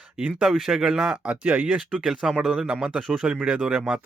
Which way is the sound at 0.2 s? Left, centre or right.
Right.